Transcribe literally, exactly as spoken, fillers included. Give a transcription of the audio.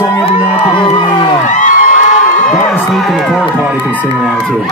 Song every night that even the uh, guy asleep in the porta potty can sing along to.